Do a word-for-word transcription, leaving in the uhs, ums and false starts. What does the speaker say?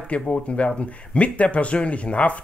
Geboten werden mit der persönlichen Haftung.